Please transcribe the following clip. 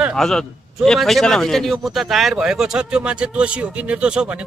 हजुर, जो मान्छेमाथि चाहिँ यो मुद्दा दायर भएको छ त्यो मान्छे दोषी हो कि निर्दोष हो भन्ने।